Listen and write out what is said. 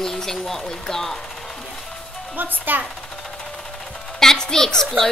Using what we've got. What's that? That's the explosive.